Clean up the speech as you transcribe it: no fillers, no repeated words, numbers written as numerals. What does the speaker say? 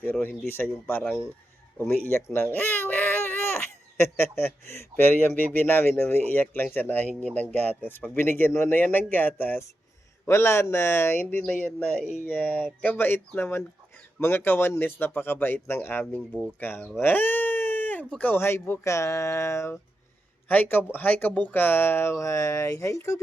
Pero hindi siya yung parang umiiyak ng "Ah, ah, ah." Pero yung baby namin, umiiyak lang siya, nahingi ng gatas. Pag binigyan mo na yan ng gatas, wala na, hindi na yan naiyak. Kabait naman, mga kawanis, napakabait ng aming bukaw. Ah, bukaw, hi bukaw. Hi, kabukaw, hi. Hi.